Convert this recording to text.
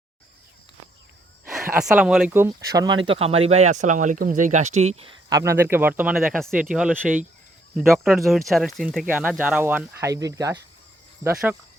আসসালামু আলাইকুম সম্মানিত খামারি ভাই, আসসালামু আলাইকুম। যেই গাছটি আপনাদেরকে বর্তমানে দেখাচ্ছি এটি হলো সেই ডক্টর জহির স্যারের চীন থেকে আনা জারা ওয়ান হাইব্রিড ঘাস। দর্শক,